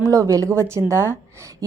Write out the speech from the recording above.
వెలుగు వచ్చిందా?